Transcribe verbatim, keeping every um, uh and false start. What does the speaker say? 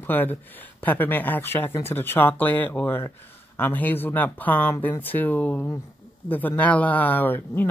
Put peppermint extract into the chocolate, or um, hazelnut pump into the vanilla, or, you know.